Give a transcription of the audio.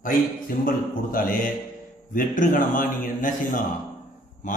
By simple கொடுத்தாலே வெற்று கணமாக நீங்கள் என்ன செய்யணும்?